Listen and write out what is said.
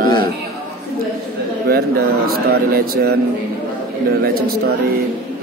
Where the story legend, the legend story.